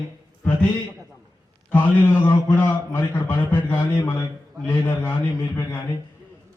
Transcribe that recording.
ప్రతి కాలనీలో కూడా మరి ఇక్కడ బడంపేట కానీ, మన లేనర్ కానీ, మీర్పేట కానీ.